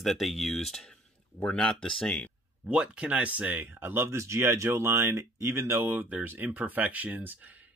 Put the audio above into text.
That they used were not the same. What can I say? I love this G.I. Joe line, even though there's imperfections.